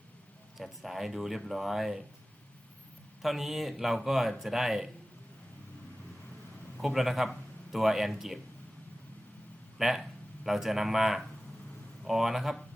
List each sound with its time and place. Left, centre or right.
0.5 s speech: centre
3.2 s speech: centre
6.7 s a man's voice: centre
9.7 s speech: centre